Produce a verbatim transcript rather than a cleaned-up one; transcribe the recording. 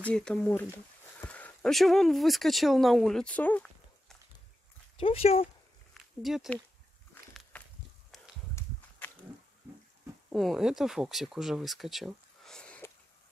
Где эта морда? В общем, он выскочил на улицу. Ну все. Где ты? О, это Фоксик уже выскочил.